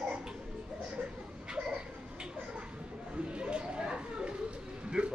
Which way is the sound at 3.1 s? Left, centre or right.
Right.